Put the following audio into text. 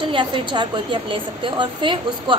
या फिर जार कोई भी आप ले सकते हो और फिर उसको